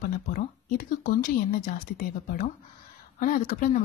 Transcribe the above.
பண்ண போகிறோம். இதுக்கு கொஞ்சம் எண்ணெய் ஜாஸ்தி தேவைப்படும். ஆனால் அதுக்கப்புறம் நம்ம